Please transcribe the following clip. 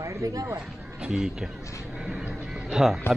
ठीक है। हाँ।